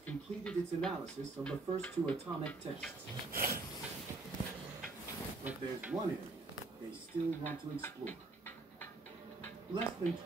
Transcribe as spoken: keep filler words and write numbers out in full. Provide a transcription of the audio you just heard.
Completed its analysis of the first two atomic tests. But there's one area they still want to explore. Less than